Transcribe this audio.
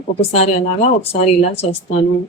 ఒకసారి అలాగా, ఒకసారి ఇలా చేస్తాను.